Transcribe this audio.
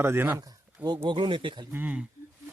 आहे ना. वगळून येते खाली. हम्म.